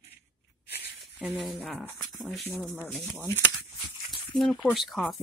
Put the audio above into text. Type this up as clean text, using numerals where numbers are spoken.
And then there's another mermaid one. And then, of course, coffee.